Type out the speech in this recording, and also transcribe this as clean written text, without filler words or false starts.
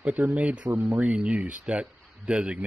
But they're made for marine use, that designation.